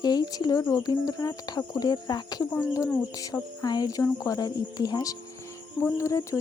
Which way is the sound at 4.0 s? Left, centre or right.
Left.